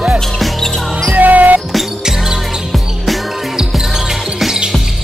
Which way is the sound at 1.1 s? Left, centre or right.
Right.